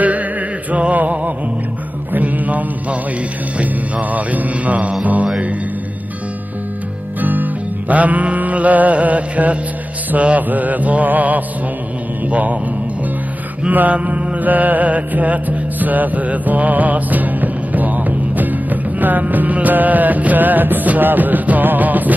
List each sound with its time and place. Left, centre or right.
0.7 s music: right
2.1 s mantra: right
4.1 s mantra: right
5.0 s music: right
7.2 s music: right
7.9 s mantra: right
13.7 s mantra: right